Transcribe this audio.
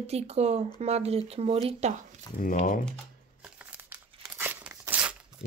Atletico Madryt Morita. No.